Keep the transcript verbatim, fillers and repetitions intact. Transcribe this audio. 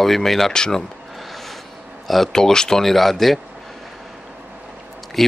I načinom toga što oni rade. I